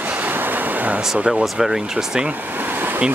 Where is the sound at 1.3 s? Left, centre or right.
Centre.